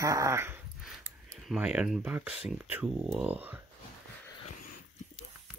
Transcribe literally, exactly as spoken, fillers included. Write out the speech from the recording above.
My unboxing tool.